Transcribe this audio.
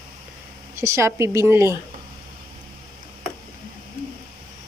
Sa Shopee binili.